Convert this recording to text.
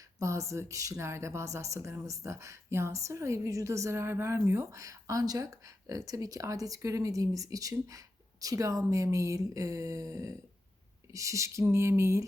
Bazı kişilerde, bazı hastalarımızda yansır. Hayır, vücuda zarar vermiyor. Ancak tabii ki adet göremediğimiz için kilo almaya meyil, şişkinliğe meyil.